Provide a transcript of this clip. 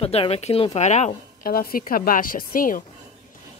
Dorme aqui no varal, ela fica baixa assim, ó.